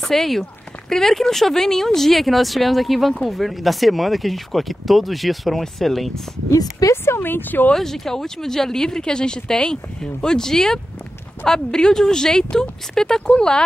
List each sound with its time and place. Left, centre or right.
0.0 s speech: centre
6.5 s speech: left
6.9 s speech: left
7.7 s speech: centre